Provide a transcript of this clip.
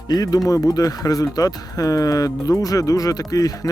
І думаю, буде результат дуже-дуже такий.